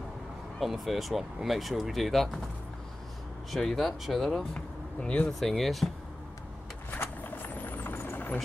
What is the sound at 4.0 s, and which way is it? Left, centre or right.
Speech, centre.